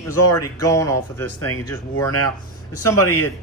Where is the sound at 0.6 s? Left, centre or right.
Centre.